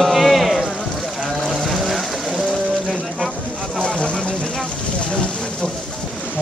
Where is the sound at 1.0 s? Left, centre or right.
Centre.